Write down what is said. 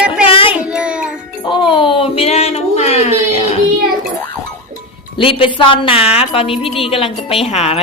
น้องนาย เลยอ่ะ โอ้ไม่ได้น้องนายอะ ดีอะ รีบไปซ่อนนะ ตอนนี้พี่ดีกำลังจะไปหานะ